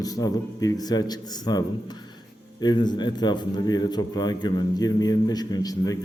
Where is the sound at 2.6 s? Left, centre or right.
Centre.